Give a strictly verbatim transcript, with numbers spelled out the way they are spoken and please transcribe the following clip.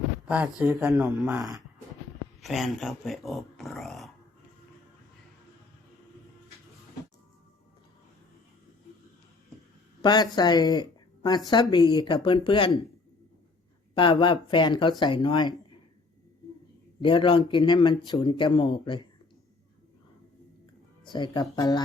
ป้าซื้อขนมมา แฟนเขาไปอบรอ ป้าใส่วาซาบิอีกค่ะเพื่อนๆ ป้าว่าแฟนเขาใส่น้อย เดี๋ยวลองกินให้มันฉุนจมูกเลย ใส่กับปลาร้า